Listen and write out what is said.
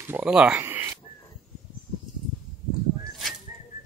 Bora lá.